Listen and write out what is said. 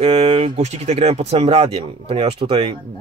głośniki te grają pod samym radiem, ponieważ tutaj